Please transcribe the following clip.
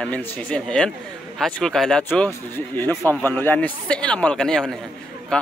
Min sing sin hen high school kai la chu uniform van lo ya ni se la mal ka ne hon ka.